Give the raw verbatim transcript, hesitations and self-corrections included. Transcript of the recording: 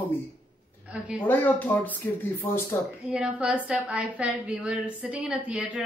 For me. Okay. What are your thoughts, Kirti, first up? You know, first up, I felt we were sitting in a theater.